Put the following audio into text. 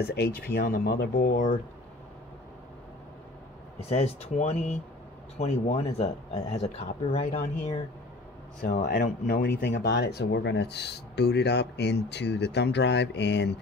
Says HP on the motherboard. It says 2021 has a copyright on here, so I don't know anything about it. So we're gonna boot it up into the thumb drive and